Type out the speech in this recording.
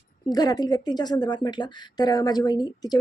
घरातील व्यक्तींच्या संदर्भात म्हटलं तर माझी वहिनी, तिचे.